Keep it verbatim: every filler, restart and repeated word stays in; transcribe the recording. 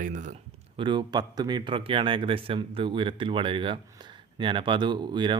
പറയുന്നത്. ഒരു പത്ത് മീറ്ററൊക്കെയാണ് ഏകദേശം ഇത് ഉയരത്തിൽ വളരുക. ഞാനപ്പോൾ അത് ഉയരം.